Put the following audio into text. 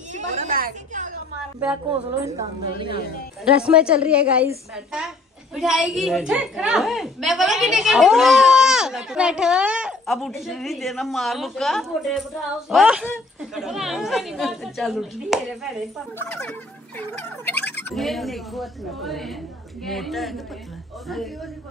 Bag हौसला इनका अंदर। रस्में चल रही है गाइस। बिठाएगी। मैं पता कितने। बैठो। अब उठने नहीं देना, मार मुक्का। चल उठ। मोटा है कि पतला है?